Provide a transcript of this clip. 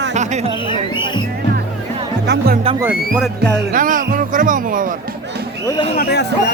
কাম করেন, কাম করেন, পরে। না না, মনে করে আবার। ওই মাঠে আছে।